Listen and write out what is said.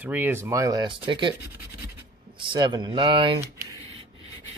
3 is my last ticket. 7 to 9.